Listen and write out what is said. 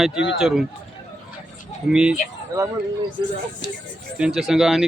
माहिती विचारून तुम्ही त्यांच्या संग आणि.